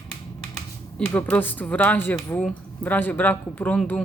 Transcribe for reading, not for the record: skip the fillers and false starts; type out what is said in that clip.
I po prostu w razie W, w razie braku prądu.